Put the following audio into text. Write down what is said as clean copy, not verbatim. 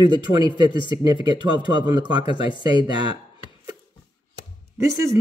Through the 25th is significant. 12:12 on the clock as I say that. This is